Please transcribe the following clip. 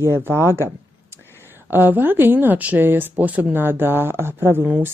Je vaga. Vaga inače je sposobna da pravilno